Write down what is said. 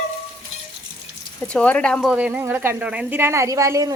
ചോറിടാൻ പോവേണ്, നിങ്ങൾ കണ്ടോണം. എന്തിനാണ് അരിവാലയെന്ന്.